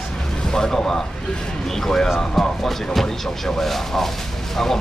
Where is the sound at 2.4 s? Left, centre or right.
Centre.